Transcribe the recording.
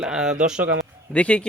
দর্শক দেখি।